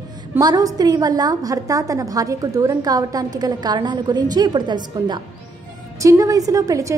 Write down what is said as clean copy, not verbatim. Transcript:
మరో స్త్రీ వల్ల భర్త తన భార్యకు దూరం కావటానికి గల కారణాల గురించి ఇప్పుడు తెలుసుకుందాం. చిన్న వయసులో పెళ్లి.